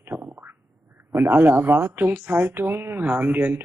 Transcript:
Und alle Erwartungshaltungen haben die